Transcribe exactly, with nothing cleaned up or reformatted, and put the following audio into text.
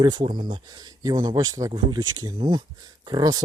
Реформена. І вона, бачите, так в грудочки. Ну, красота.